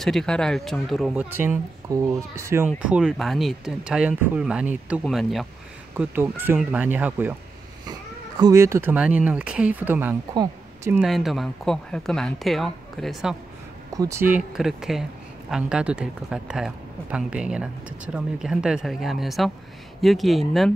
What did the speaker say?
저리 가라 할 정도로 멋진 그 수영풀 많이 자연풀 많이 있더구만요. 그것도 수영도 많이 하고요. 그 외에도 더 많이 있는 cave도 많고 짚라인도 많고 할 거 많대요. 그래서 굳이 그렇게 안 가도 될 것 같아요. 방비엥에는. 저처럼 여기 한 달 살기 하면서 여기에 있는.